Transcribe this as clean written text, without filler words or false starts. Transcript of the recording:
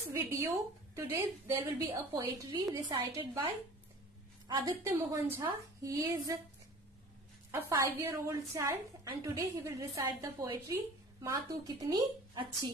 Video today there will be a poetry recited by Aditya Mohan Jha. He is a 5-year-old child and today he will recite the poetry Ma Tu Kitni Achhi.